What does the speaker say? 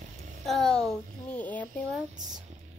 Oh, you mean ambulance?